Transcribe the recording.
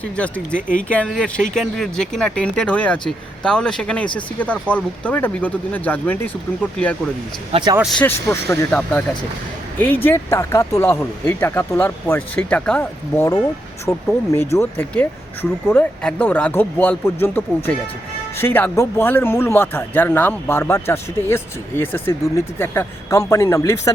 Chief justice যে এই candidate সেই ক্যান্ডিডেট যে কিনা টেন্টেড হয়ে আছে, তাহলে সেখানে এসএসসিকে তার ফল ভুগতে হবে। এটা বিগত দিনের জাজমেন্টেই supreme court clear করে দিয়েছে। আচ্ছা, আমার শেষ প্রশ্ন যেটা আপনার কাছে, এই যে টাকা তোলা হলো, এই টাকা তোলার পর সেই টাকা বড় ছোট মেজো থেকে শুরু করে একদম রাঘব বোয়াল পর্যন্ত পৌঁছে গেছে। সেই রাঘব বোয়ালের মূল মাথা, যার নাম বারবার চার্জশিটে এসছে, এই এসএসসি দুর্নীতিতে একটা কোম্পানির নাম লিপস।